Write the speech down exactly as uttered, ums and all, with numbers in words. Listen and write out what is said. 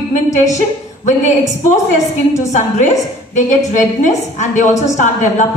Pigmentation. When they expose their skin to sun rays, they get redness and they also start developing.